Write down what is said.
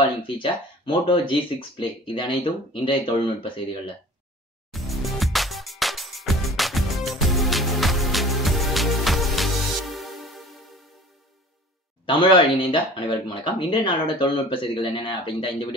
Calling feature, Moto G6 Play. இது அனைத்தும் இன்றைய தொழில்நுட்ப செய்திகள்ல. தமிழால் இணைந்த அனைவருக்கும் வணக்கம். இன்றைய நாளோட தொழில்நுட்ப செய்திகள் என்னென்ன அப்படிங்கிற இந்த வீடியோ.